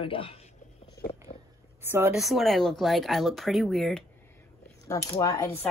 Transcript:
There we go. So this is what I look like. I look pretty weird. That's why I decided.